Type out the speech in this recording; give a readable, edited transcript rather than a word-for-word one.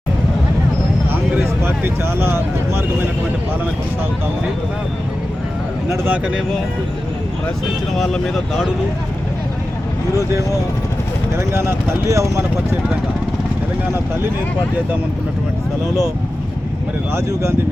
Congress party చాలా దుర్మార్గమైనటువంటి పాలన కొనసాగుతూ ఉంది. నిన్నటిదాకానేమో ప్రశ్నించిన వాళ్ళ మీద దాడులు, ఈరోజేమో తెలంగాణ తల్లి అవమానపరిచే విధంగా తెలంగాణ తల్లిని ఏర్పాటు చేద్దాం అనుకున్నటువంటి స్థలంలో మరి రాజీవ్ గాంధీ.